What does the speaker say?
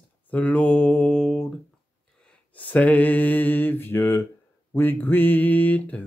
the Lord. Saviour, we greet.